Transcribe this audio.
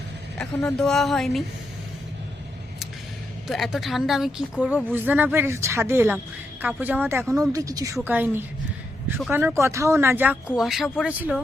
এখনও ধোয়া হয়নি। তো এত ঠান্ডা আমি কি করব বুঝতে না পেরে ছাদে এলাম। কাপড় জামাতে এখনও অবধি কিছু শুকায়নি, শুকানোর কথাও না, যা কুয়াশা পড়েছিল।